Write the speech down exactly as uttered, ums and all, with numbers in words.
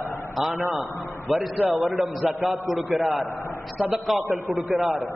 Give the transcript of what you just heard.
ஆனா வருஷ வருடம் ஜக்காத் கொடுக்கிறார், சதக்காக்கள் கொடுக்கிறார்.